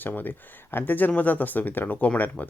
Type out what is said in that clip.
त्याच्यामध्ये आणि ते जन्मजात असतं मित्रांनो कोंबड्यांमध्ये.